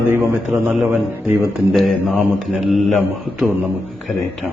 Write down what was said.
ദൈവം എത്ര നല്ലവൻ. ദൈവത്തിന്റെ നാമത്തിനെല്ലാം മഹത്വവും നമുക്ക് കരേറ്റാം.